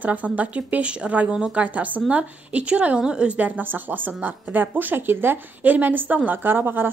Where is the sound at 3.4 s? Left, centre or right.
Right.